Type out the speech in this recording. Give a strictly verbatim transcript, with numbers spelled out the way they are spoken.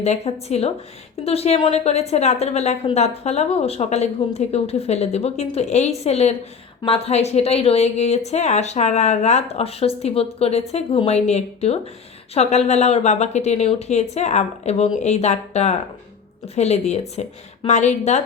দেখাচ্ছিল, কিন্তু সে মনে করেছে রাতের বেলা এখন দাঁত ফালাবো, সকালে ঘুম থেকে উঠে ফেলে দেব। কিন্তু এই ছেলের মাথায় সেটাই রয়ে গিয়েছে আর সারা রাত অস্বস্তি বোধ করেছে, ঘুমায়নি একটু। সকালবেলা ওর বাবাকে টেনে উঠিয়েছে এবং এই দাঁতটা ফেলে দিয়েছে, মাড়ির দাঁত।